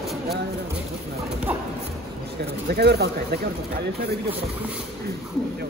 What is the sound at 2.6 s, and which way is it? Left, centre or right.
Speech, right.